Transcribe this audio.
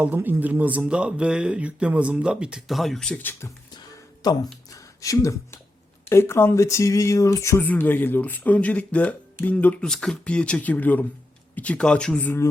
Aldım indirme hızımda ve yükleme hızımda bir tık daha yüksek çıktı. Tamam. Şimdi ekran ve TV'ye geliyoruz, çözünürlüğe geliyoruz. Öncelikle 1440p'ye çekebiliyorum. 2K çözünürlüğüm.